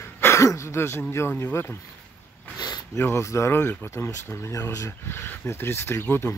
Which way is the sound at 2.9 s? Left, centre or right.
Left.